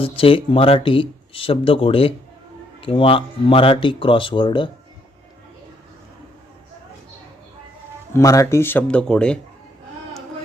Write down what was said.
चे मराठी शब्दकोडे किंवा मराठी क्रॉसवर्ड, मराठी शब्दकोडे.